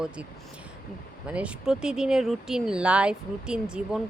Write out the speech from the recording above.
উচিত। মানে প্রতিদিনের routine life, routine জীবন।